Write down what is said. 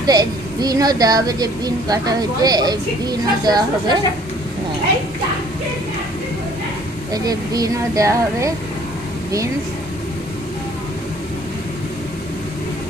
বিনও দেওয়া হবে, যে বিন কাটা হয়েছে এই বিনও দেওয়া হবে। হ্যাঁ, এই যে বিনও দেওয়া হবে, বিনস।